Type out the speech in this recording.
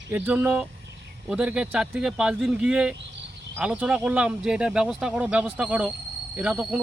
এর জন্য ওদেরকে 4 থেকে 5 দিন গিয়ে আলোচনা করলাম যে এটার ব্যবস্থা করো, ব্যবস্থা করো। এরা তো কোনো।